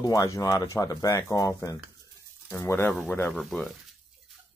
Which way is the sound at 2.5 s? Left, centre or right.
Left.